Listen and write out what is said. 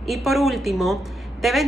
Y por último, deben